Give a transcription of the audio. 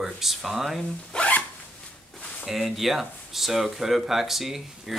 Works fine. And yeah, so Cotopaxi, you're